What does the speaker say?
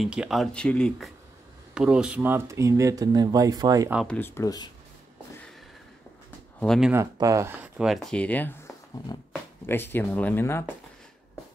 Arçelik Pro Smart инверторный Wi-Fi A++. Ламинат по квартире. В гостиной ламинат.